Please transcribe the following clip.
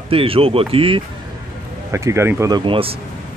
Ter jogo aqui. Aqui garimpando algumas.